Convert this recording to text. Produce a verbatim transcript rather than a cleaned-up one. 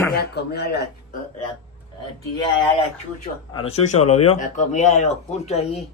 Ya comió la, la, la tiré a la Chucho. A los chuchos lo dio. La comida de los puntos allí.